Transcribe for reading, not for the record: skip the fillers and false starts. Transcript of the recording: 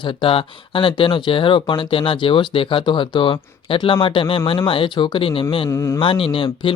હતા અને તેનો ચહેરો પણ તેના જેવો જ દેખાતો હતો. એટલા માટે મેં મનમાં એ છોકરીને મેં માનીને ફિલ્મ.